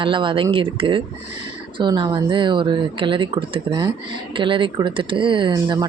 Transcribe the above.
நல்லா வதங்கியிருக்கு. ஸோ நான் வந்து ஒரு கிளறி கொடுத்துக்கிறேன். கிளறி கொடுத்துட்டு இந்த.